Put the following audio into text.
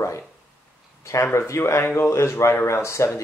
Right. Camera view angle is right around 70